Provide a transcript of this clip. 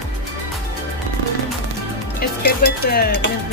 It's good with the mint.